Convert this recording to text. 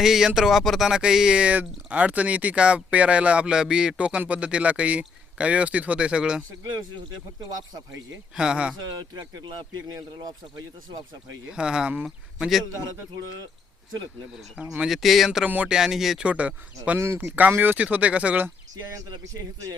हे यंत्र वापरताना काही अडचण येते का पेरायला, आपलं बी टोकन पद्धतीला काही काय व्यवस्थित होतंय सगळं? सगळं व्यवस्थित होते, फक्त वापसा पाहिजे. हां हां जसं ट्रॅक्टरला पेरणी यंत्राला वापसा पाहिजे तसं वापसा पाहिजे. हां हां म्हणजे चिखल झाला तर थोडं चलत नाही बरोबर. म्हणजे ते यंत्र मोठे आणि हे छोटं, पण काम व्यवस्थित होतंय का सगळं? त्या यंत्रापेक्षा ह्याचं.